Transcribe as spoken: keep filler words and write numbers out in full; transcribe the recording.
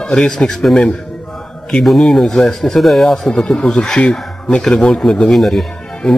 Resnih sprememb, ki jih bo nujno izvesti. In seveda je jasno, da to povzroči nek revolt med novinarji. In